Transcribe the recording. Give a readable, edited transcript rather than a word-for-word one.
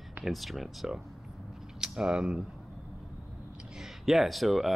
instrument. So yeah, so